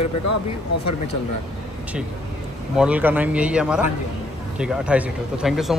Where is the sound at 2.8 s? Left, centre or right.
Centre.